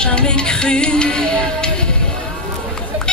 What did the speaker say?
Jamais cru.